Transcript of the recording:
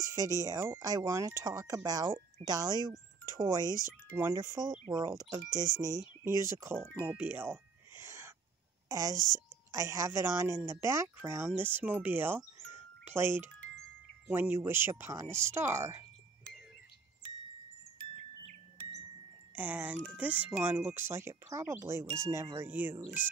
This video, I want to talk about DollyToys Wonderful World of Disney Musical Mobile. As I have it on in the background, this mobile played When You Wish Upon a Star. And this one looks like it probably was never used.